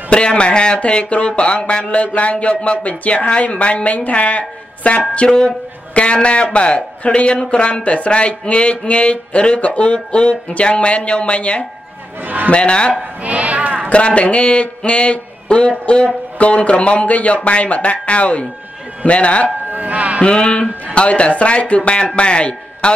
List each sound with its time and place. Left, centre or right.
0.1 s a man's voice: left
13.2 s a sound: right
13.9 s a man's voice: left
19.7 s speech: right
20.2 s a man's voice: left